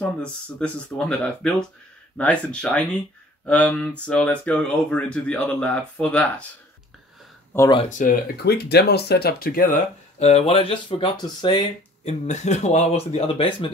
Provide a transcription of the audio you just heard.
One. This is the one that I've built, nice and shiny. So let's go over into the other lab for that. All right, a quick demo setup together. What I just forgot to say while I was in the other basement.